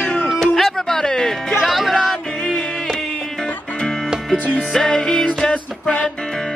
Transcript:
Everybody got what I need, but you say he's just a friend.